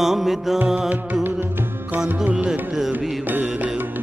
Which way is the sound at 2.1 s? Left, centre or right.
Centre.